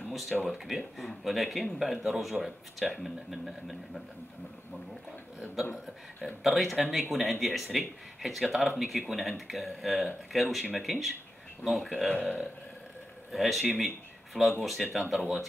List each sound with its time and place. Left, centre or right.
0.0 s a sound: centre
0.5 s speech: centre
5.6 s speech: centre
12.1 s speech: left
13.3 s speech: centre